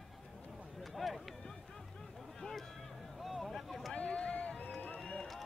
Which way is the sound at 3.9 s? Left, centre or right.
Left.